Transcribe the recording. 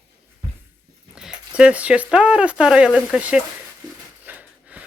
Це ще стара, стара ялинка, ще.